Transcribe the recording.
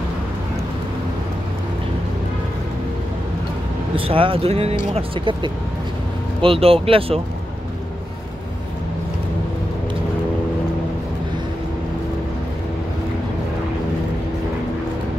Sa doon yun yung mga sikat eh. Paul Douglas oh.